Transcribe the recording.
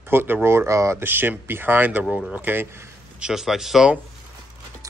Put the rotor, the shim behind the rotor, okay? Just like so.